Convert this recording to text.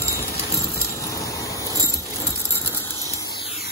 (no speech)